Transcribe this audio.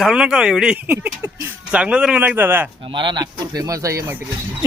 घालू नका हो एवढी. चांगलं तर म्हणा की दादा. हमारा नागपुर फेमस है ये मटेरियल.